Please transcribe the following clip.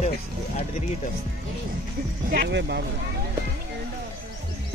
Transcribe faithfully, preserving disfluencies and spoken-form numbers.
అటు తిరిగి ఇటు వస్తుంది. బాబు.